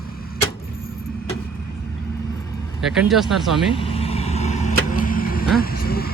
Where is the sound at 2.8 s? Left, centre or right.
Centre.